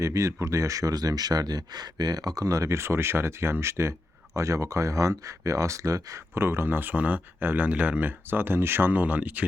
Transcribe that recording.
Ve biz burada yaşıyoruz demişlerdi ve akıllara bir soru işareti gelmişti. Acaba Kayahan ve Aslı programdan sonra evlendiler mi? Zaten nişanlı olan iki